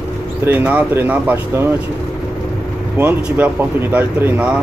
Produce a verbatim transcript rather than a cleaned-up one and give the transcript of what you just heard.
Treinar, treinar bastante. Quando tiver a oportunidade de treinar.